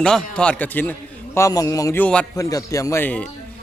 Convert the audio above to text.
เนาะทอดกฐินเพราะหมองอยู่วัดเพิ่นก็เตรียมไว้